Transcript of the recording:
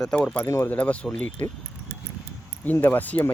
ஒரு 11 தடவை சொல்லிட்டு இந்த வசிய.